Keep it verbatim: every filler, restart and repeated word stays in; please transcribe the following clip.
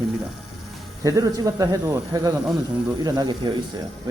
됩니다. 제대로 찍었다 해도 탈각은 어느 정도 일어나게 되어 있어요.